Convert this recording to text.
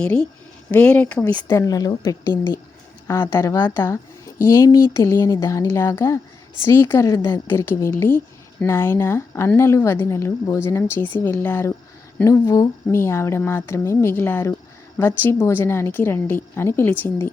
వేరొక విస్తరణలో పెట్టింది. ఆ తర్వాత ఏమీ తెలియని దానిలాగా శ్రీకరుడి దగ్గరికి వెళ్ళి, నాయనా, అన్నలు వదినలు భోజనం చేసి వెళ్ళారు. నువ్వు మీ ఆవిడ మాత్రమే మిగిలారు. వచ్చి భోజనానికి రండి అని పిలిచింది.